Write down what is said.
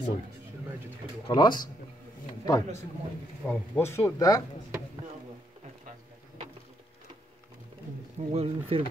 خلاص؟ طيب اهو بصوا ده. هو ال inferior.